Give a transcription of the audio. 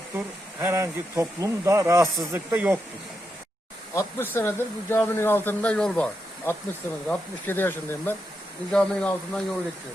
Herhangi toplumda rahatsızlık da yoktur. 60 senedir bu caminin altında yol var. 60 senedir, 67 yaşındayım ben. Bu caminin altından yol geçiyor.